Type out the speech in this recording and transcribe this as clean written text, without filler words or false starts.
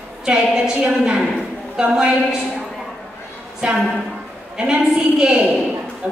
Kitail ketieng nan kamweit sang MMCK,